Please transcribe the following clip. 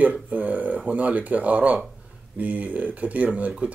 هنالك آراء لكثير من الكتاب.